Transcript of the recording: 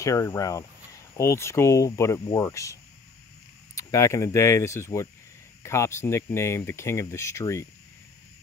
Carry round. Old school, but it works. Back in the day, this is what cops nicknamed the king of the street.